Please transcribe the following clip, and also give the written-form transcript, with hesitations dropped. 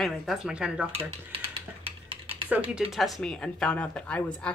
Anyway, that's my kind of doctor. So he did test me and found out that I was